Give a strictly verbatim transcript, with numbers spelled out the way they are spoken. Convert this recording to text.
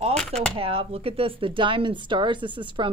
Also have, look at this, the diamond stars. This is from